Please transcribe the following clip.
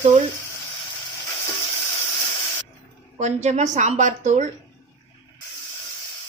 தூள், கொஞ்சமாக சாம்பார் தூள்.